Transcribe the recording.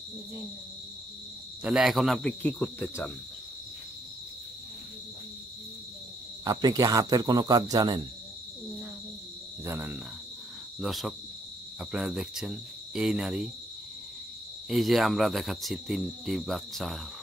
জি না। তাহলে এখন আপনি কি করতে চান? আপনি কি হাতের কোনো কাজ জানেন? না। জানেন না। দর্শক, আপনারা দেখছেন এই নারী, এই যে আমরা দেখাচ্ছি তিনটি বাচ্চা।